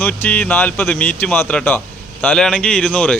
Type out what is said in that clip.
140 meet മാത്രം കേട്ടോ. തലയാണെങ്കിൽ 200.